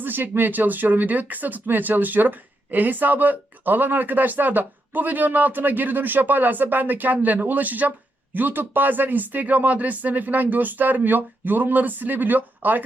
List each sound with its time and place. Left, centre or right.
0.0 s speech: right